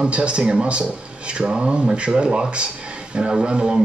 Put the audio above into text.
I'm testing a muscle. Strong, make sure that locks, and I run along.